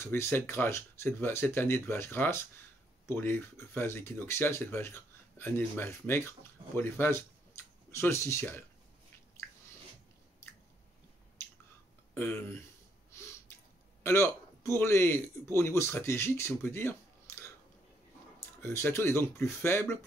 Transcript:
Ça fait cette année de vache grasse pour les phases équinoxiales, cette année de vache maigre pour les phases solsticiales. Alors, au niveau stratégique, si on peut dire, Saturne est donc plus faible,